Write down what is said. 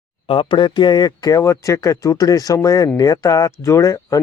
આપણે ત્યાં એક કહેવત છે કે ચૂંટણી સમયે નેતા હાથ જોડે.